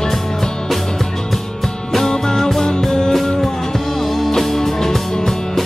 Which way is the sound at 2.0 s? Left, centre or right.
Centre.